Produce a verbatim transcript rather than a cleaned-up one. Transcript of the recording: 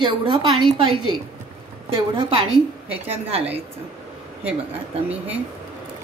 जेवढं पाणी पाहिजे तेवढं पाणी ह्याच्यात घालायचं. हे बघा, आता मी हे.